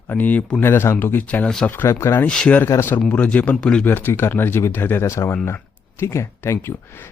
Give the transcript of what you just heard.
आणि पुन्हा एकदा सांगतो की चॅनल सबस्क्राईब करा आणि शेअर करा संपूर्ण जे पण पोलीस भरती करणारे जे विद्यार्थी आहेत त्या सर्वांना. ठीक आहे, thank you.